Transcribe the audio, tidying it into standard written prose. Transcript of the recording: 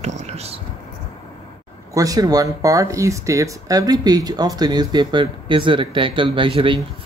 Question 1, part E states every page of the newspaper is a rectangle measuring